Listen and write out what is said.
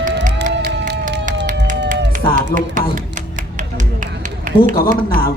สาดลงไป พูดกับว่ามันหนาว